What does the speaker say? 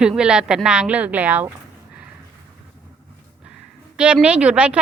ถึงเวลาแต่นางเลิกแล้ว เกมนี้หยุดไว้แค่